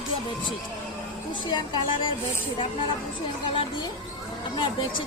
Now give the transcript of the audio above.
দিয়ে বেডশিট, পুশিয়ান কালারের বেডশিট। আপনারা পুশিয়ান কালার দিয়ে আপনার বেডশিট।